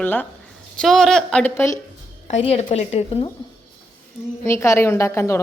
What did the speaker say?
ചോറ് അടുപ്പിൽ, അരി അടുപ്പിലിട്ടിരിക്കുന്നു. ഇനി കറി ഉണ്ടാക്കാൻ തുടങ്ങും.